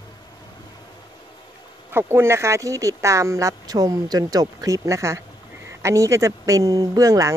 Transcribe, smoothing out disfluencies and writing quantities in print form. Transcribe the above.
ขอบคุณนะคะที่ติดตามรับชมจนจบคลิปนะคะ อันนี้ก็จะเป็นเบื้องหลัง